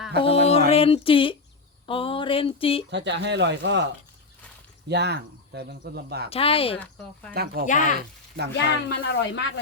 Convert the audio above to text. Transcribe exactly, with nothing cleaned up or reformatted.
โอเรนจิ โอเรนจิ ถ้าจะให้อร่อยก็ย่าง แต่มันก็ลำบาก ใช่ ก่อไฟ ตั้งก่อไฟ ย่าง ดังไฟ ย่างมันอร่อยมากเลย